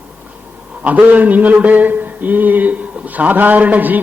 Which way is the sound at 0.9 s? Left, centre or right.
Right.